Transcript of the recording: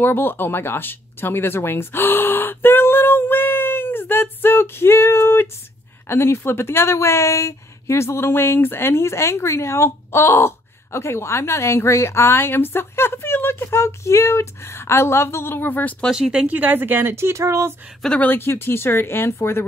Adorable. Oh my gosh. Tell me those are wings. They're little wings. That's so cute. And then you flip it the other way. Here's the little wings, and he's angry now. Oh, okay. Well, I'm not angry. I am so happy. Look how cute. I love the little reverse plushie. Thank you guys again at Teturtles for the really cute t-shirt and for the